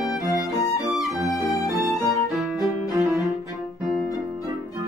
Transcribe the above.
(no speech)